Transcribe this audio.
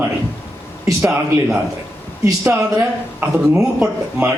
ಮಾಡಿ. ಇಷ್ಟ ಆಗಲಿಲ್ಲ ಅಂದರೆ, ಇಷ್ಟ ಆದರೆ ಅದ್ರ 100 ಪಟ್ಟು ಮಾಡಿ.